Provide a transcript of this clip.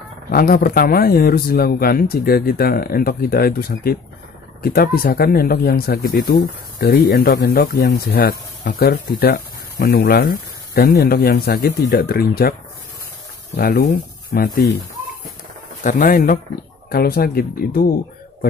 Langkah pertama yang harus dilakukan jika entok kita itu sakit, kita pisahkan entok yang sakit itu dari entok-entok yang sehat agar tidak menular dan entok yang sakit tidak terinjak lalu mati. Karena entok kalau sakit itu